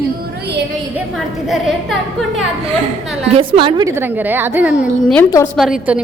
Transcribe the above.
ಇವರು ಏನೋ ಇದೇ ಮಾಡ್ತಿದ್ದಾರೆ ಅಂತ ಅನ್ಕೊಂಡೆ, ಅದು ನೋಡಿದ್ನಲ್ಲ. ಗೆಸ್ ಮಾಡಿಬಿಟ್ಟಿದ್ರು ಹಂಗಾರೆ. ಅದೇ ನನ್ನ ನೇಮ್ ತೋರಿಸ್ಬಾರ್ದಿತ್ತು.